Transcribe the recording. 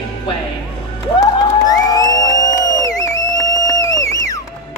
Way.